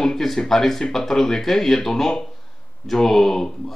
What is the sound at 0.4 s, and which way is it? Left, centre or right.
Speech, centre.